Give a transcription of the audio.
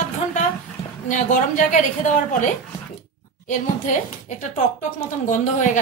আধ ঘন্টা গরম জায়গায় রেখে দেওয়ার পরে এর মধ্যে একটা টক টক মতন গন্ধ হয়ে গেছে।